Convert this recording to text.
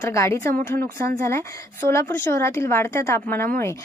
गाडीचं मोठं नुकसान झालंय. सोलापूर शहरातील वाढत्या तापमानामुळे.